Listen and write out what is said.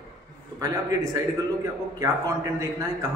तो पहले आप ये डिसाइड कर लो कि आपको क्या कंटेंट देखना है, कहाँ।